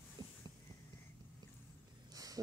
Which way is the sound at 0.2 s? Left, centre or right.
Centre.